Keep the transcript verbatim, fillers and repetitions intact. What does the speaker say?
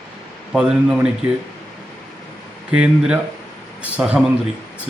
പതിനൊന്ന് മണിക്ക് കേന്ദ്ര സഹമന്ത്രി ശ്രീ.